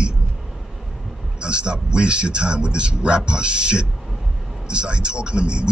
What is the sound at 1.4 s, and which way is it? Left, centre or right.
Speech, right.